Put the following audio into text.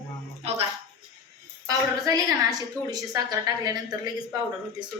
हो का, पावडर झाली का ना अशी थोडीशी साखर टाकल्यानंतर लगेच पावडर होते.